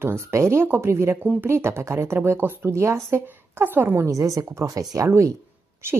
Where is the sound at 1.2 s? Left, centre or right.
Right.